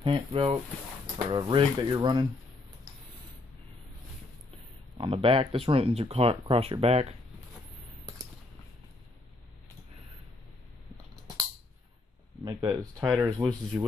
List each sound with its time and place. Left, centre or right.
0.0 s speech: right
4.9 s speech: right
12.4 s speech: centre